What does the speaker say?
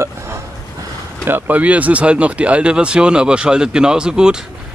Ja, bei mir ist es halt noch die alte Version, aber schaltet genauso gut.